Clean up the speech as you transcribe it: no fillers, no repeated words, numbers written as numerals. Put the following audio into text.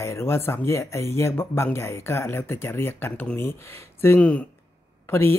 หรือว่าสามแยกไอแยกบางใหญ่ก็แล้วแต่จะเรียกกันตรงนี้ ซึ่ง พอดี